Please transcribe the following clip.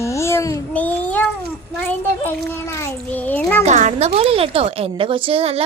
നീയും അതിന്റെ പെങ്ങണായി വേണം. കാണുന്ന പോലെ കേട്ടോ, എന്റെ കൊച്ച് നല്ല.